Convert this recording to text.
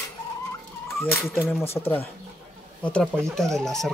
Y aquí tenemos otra pollita de las